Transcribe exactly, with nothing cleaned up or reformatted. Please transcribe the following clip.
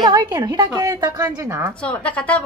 開いてんの？開けた感じなん？そう、だから多分。